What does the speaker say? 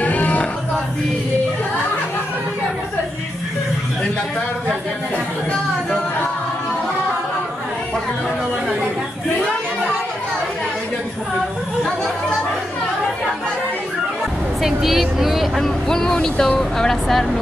En la tarde allá en el... Porque luego no van a ir. Ella dijo que no. Sentí muy, muy bonito abrazarlo.